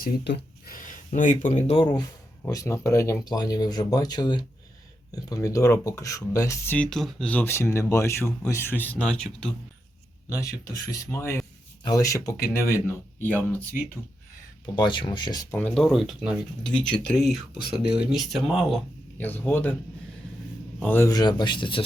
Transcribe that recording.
Цвіту. Ну і помідору, ось на передньому плані ви вже бачили. Помідора поки що без цвіту, зовсім не бачу. Ось щось начебто щось має. Але ще поки не видно явно цвіту. Побачимо ще з помідорою. Тут навіть дві чи три їх посадили. Місця мало, я згоден. Але вже, бачите, це.